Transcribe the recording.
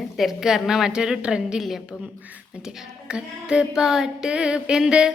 തിരക്ക് പറഞ്ഞാൽ മറ്റൊരു ട്രെൻഡില്ലേ, അപ്പം മറ്റേ കത്ത് പാട്ട് എന്ത്.